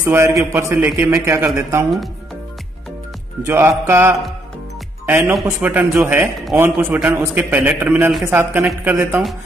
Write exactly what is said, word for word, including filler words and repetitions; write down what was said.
Wire के ऊपर से लेके मैं क्या कर देता हूं, जो आपका NO push button जो है on push button उसके पहले टर्मिनल के साथ कनेक्ट कर देता हूं।